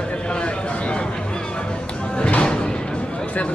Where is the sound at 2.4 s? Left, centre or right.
Left.